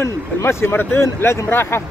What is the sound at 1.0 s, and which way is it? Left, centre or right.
Speech, left.